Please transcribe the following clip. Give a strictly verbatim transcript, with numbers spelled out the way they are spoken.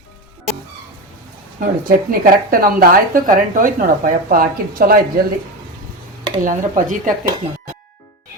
ನೋಡಿ, ಚಟ್ನಿ ಕರೆಕ್ಟ್ ನಮ್ದು ಆಯ್ತು. ಕರೆಂಟ್ ಹೋಯ್ತು ನೋಡಪ್ಪ. ಯಪ್ಪ, ಹಾಕಿದ್ ಚಲೋ ಆಯ್ತು ಜಲ್ದಿ, ಇಲ್ಲಾಂದ್ರೆ ಪಜೀತಿ ಆಗ್ತೈತೆ ನೋಡಿ.